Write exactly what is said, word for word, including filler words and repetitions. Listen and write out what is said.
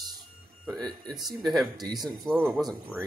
But it, it seemed to have decent flow. It wasn't great.